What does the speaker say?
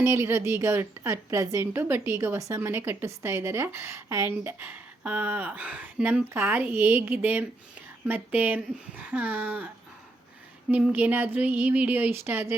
ಮನೇಲಿರೋದು ಈಗ at present, but ಈಗ ಹೊಸ ಮನೆ ಕಟ್ಟಿಸ್ತಾ ಇದ್ದಾರೆ. ಆ್ಯಂಡ್ ನಮ್ಮ ಕಾರ್ ಹೇಗಿದೆ ಮತ್ತು ನಿಮಗೇನಾದರೂ ಈ ವಿಡಿಯೋ ಇಷ್ಟ ಆದರೆ.